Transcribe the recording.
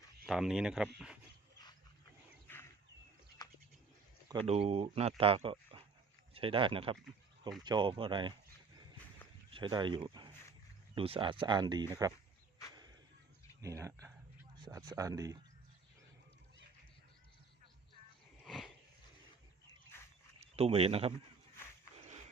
ตามนี้นะครับ ก็ดูหน้าตาก็ ใช้ได้นะครับตรงจออะไร ใช้ได้อยู่ ดูสะอาดสะอ้านดีนะครับ นี่นะ สะอาดสะอ้านดี ตู้เบสนะครับ